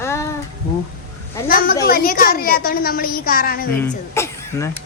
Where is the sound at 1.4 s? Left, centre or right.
Left.